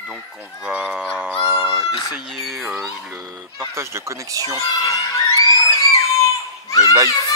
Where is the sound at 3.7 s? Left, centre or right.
Right.